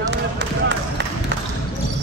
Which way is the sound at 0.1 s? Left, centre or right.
Right.